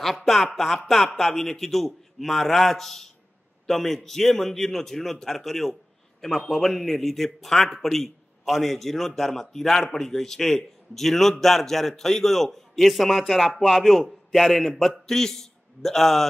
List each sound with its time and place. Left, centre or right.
0.0 s a man's voice: centre